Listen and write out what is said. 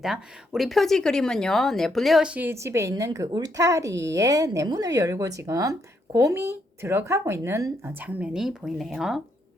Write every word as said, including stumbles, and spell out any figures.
우리 표지 그림은요, 네, 블레어 씨 집에 있는 그 울타리에 네, 문을 열고 지금 곰이 들어가고 있는 어, 장면이 보이네요.